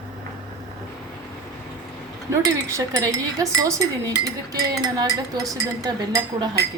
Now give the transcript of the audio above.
ನೋಡಿ ವೀಕ್ಷಕರೇ, ಈಗ ಸೋಸಿದ್ದೀನಿ. ಇದಕ್ಕೆ ನಾನು ಆಗಲೇ ತೋರಿಸಿದಂಥ ಬೆಲ್ಲ ಕೂಡ ಹಾಕಿದ್ದೀನಿ.